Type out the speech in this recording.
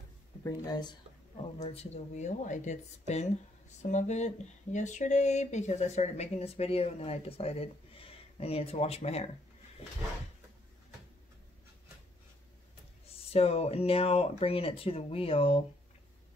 I'll bring you guys over to the wheel. I did spin some of it yesterday because I started making this video and then I decided I needed to wash my hair. So now bringing it to the wheel,